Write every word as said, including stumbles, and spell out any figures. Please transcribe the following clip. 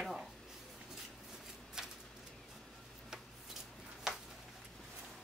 At all.